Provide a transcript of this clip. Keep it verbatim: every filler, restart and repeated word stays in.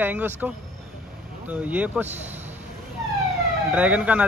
आएंगे उसको। तो ये कुछ ड्रैगन का।